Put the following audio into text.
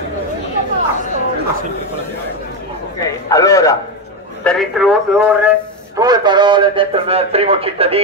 Ok, allora, per introdurre due parole dette dal primo cittadino.